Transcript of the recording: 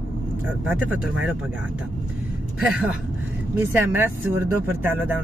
A parte il fatto ormai l'ho pagata, però mi sembra assurdo portarlo da un